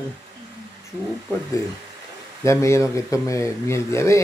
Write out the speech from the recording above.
Chúpate. Ya me dijeron que tome miel de abeja.